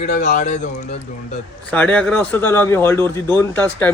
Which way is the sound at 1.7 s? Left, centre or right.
Centre.